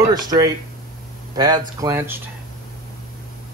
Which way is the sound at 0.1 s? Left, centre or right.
Centre.